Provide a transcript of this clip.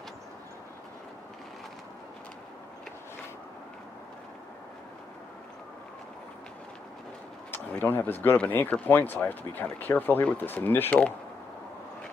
We don't have as good of an anchor point, so I have to be kind of careful here with this initial.